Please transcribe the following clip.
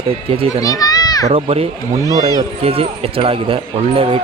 KG ಇದ್ದಾನೆ. ಬರೋಬ್ಬರಿ 350 KG ಹೆಚ್ಚಳ ಆಗಿದೆ. ಒಳ್ಳೆ ವೆಯ್ಟ್.